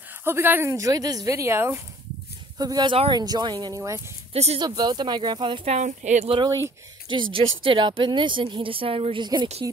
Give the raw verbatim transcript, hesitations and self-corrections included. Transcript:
Hope you guys enjoyed this video. Hope you guys are enjoying anyway. This is a boat that my grandfather found. It literally just drifted up in this, and he decided we're just gonna keep